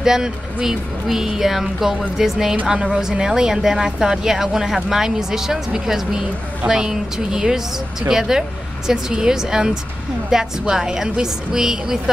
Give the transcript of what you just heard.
Then we go with this name, Anna Rossinelli, and then I thought, yeah, I want to have my musicians because we playing 2 years together, since 2 years, and that's why. And we